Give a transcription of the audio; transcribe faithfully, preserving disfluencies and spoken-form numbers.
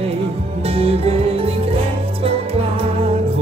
Nu ben ik echt wel klaar.